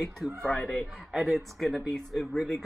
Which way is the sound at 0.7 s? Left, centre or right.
Centre.